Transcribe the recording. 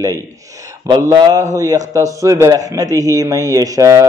வல்லாஹு யக்தஸ்ஸு பிரஹ்மதிஹி மன் யஷா.